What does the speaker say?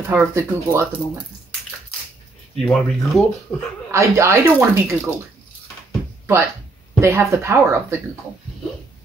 The power of the Google at the moment. You want to be Googled? I don't want to be Googled, but they have the power of the Google.